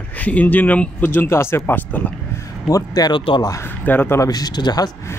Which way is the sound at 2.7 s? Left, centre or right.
Left.